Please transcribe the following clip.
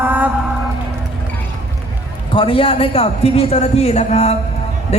บ ขออนุญาตให้กับพี่ๆเจ้าหน้าที่นะครับ